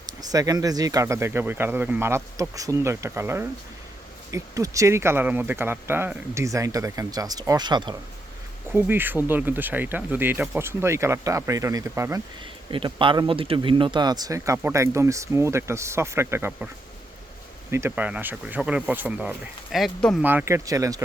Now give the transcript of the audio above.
সেকেন্ডে যে কালারটা দেখাবো, এই কালারটা দেখেন মারাত্মক সুন্দর একটা কালার, একটু চেরি কালারের মধ্যে কালারটা, ডিজাইনটা দেখেন জাস্ট অসাধারণ, খুবই সুন্দর কিন্তু শাড়িটা। যদি এটা পছন্দ হয় এই কালারটা, আপনি এটাও নিতে পারবেন। এটা পাড়ের মধ্যে একটু ভিন্নতা আছে, কাপড়টা একদম স্মুথ একটা সফট একটা কাপড়, নিতে পারেন, আশা করি সকলের পছন্দ হবে। একদম মার্কেট চ্যালেঞ্জ।